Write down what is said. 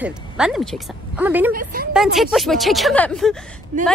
Sevdim. Ben de mi çeksem? Ama ben tek başıma çekemem. Neden?